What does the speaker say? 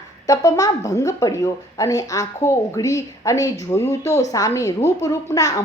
તપમાં ભંગ પડ્યો અને આંખો ઉઘડી અને જોયું તો સામે રૂપ રૂપના.